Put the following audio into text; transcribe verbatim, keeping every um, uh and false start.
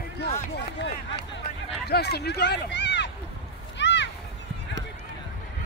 Go, go, go. Justin, you got him.